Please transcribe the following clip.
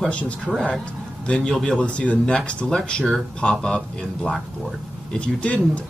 Questions correct, then you'll be able to see the next lecture pop up in Blackboard. If you didn't,